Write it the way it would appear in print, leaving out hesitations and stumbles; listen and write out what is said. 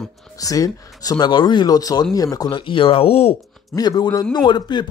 See? So I go reel out some name, I couldn't hear who. Maybe we don't know the people.